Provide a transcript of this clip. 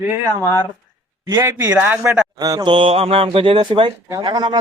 আমার ভিআইপি রাগ বেটা। তো আমরা এখন কই যাইতেছি ভাই? এখন আমরা।